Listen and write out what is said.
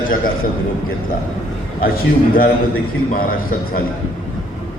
जगाचा निरोप घेतला. अशी उदाहरणं देखील महाराष्ट्रात झाली.